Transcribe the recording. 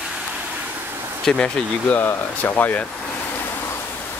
这边是一个小花园。